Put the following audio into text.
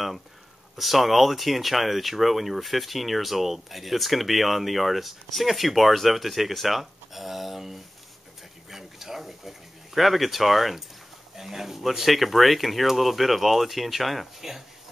A song, All the Tea in China, that you wrote when you were 15 years old. I did. It's going to be on The Artist. Sing a few bars of it to take us out. If I could grab a guitar real quick, maybe I can. Grab a guitar and let's take a break and hear a little bit of All the Tea in China. Yeah.